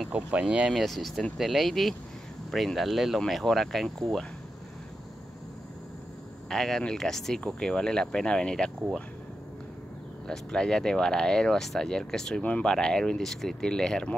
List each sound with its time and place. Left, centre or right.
0.1 s speech: centre
0.7 s speech: centre
6.5 s speech: centre
10.2 s speech: centre